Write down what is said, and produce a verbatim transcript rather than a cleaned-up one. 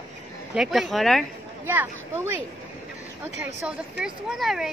Like the Wait. Color? Yeah, but wait. Okay, so the first one I already.